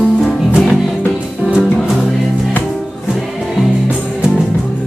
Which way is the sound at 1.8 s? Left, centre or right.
Centre.